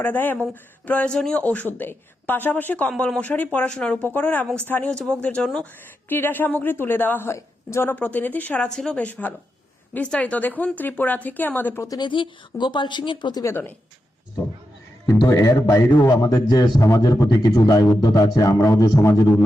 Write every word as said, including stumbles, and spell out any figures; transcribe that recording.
করে দেয় এবং প্রয়োজনীয় ওষুধ দেয়। পাশাপাশি কম্বল, মশারি, পড়াশোনার উপকরণ এবং স্থানীয় যুবকদের জন্য ক্রীড়া সামগ্রী তুলে দেওয়া হয়। জনপ্রতিনিধি সাড়া ছিল বেশ ভালো। বিস্তারিত দেখুন ত্রিপুরা থেকে আমাদের প্রতিনিধি গোপাল সিং এর প্রতিবেদনে। কিন্তু এর বাইরেও আমাদের যে সমাজের প্রতি কিছু দায়বদ্ধতা আছে, আমরাও যে সমাজের।